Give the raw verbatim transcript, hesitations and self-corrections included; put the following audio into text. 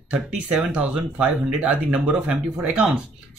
thirty-seven thousand five hundred are the number of M T four accounts.